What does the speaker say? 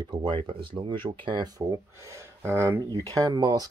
Away, but as long as you're careful, you can mask.